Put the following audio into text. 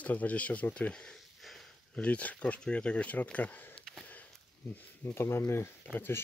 120 zł litr kosztuje tego środka. No to mamy praktycznie.